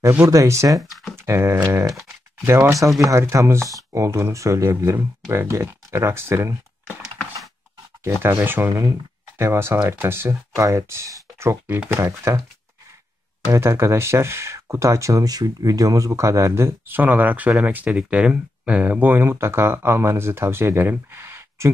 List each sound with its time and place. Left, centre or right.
0.2 s speech: right
0.7 s speech: centre
1.1 s a sound: right
2.4 s speech: right
8.0 s speech: right
11.6 s speech: right
11.9 s speech: right
13.5 s speech: right